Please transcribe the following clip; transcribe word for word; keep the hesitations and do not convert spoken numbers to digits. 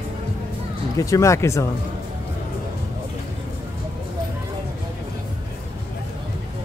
Get your Macca's on.